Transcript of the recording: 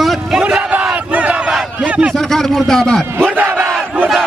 मुर्दाबाद मुर्दाबाद। केपी सरकार मुर्दाबाद मुर्दाबाद।